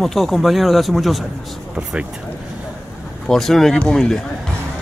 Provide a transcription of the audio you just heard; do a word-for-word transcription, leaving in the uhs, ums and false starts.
Somos todos compañeros de hace muchos años. Perfecto. Por ser un equipo humilde.